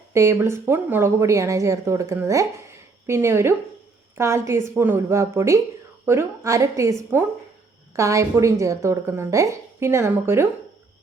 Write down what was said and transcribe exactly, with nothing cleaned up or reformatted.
Table spoon മുളക് പൊടിയാണ് ചേർത്ത് കൊടുക്കുന്നത്. പിന്നെ ഒരു കാൽ ടീസ്പൂൺ ഉലുവാപ്പൊടി, ഒരു അര ടീസ്പൂൺ കായപ്പൊടിയും ചേർത്ത് കൊടുക്കുന്നുണ്ട്. പിന്നെ നമുക്കൊരു